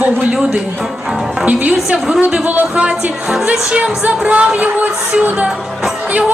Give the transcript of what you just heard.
Богу люди, і б'ються в груди волохаті. Зачем забрав його отсюда? Його.